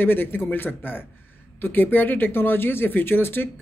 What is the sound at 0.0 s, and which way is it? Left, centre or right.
Speech, left.